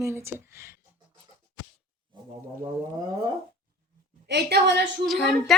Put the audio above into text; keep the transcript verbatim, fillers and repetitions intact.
এনেছে। এইটা হলো শুনুন।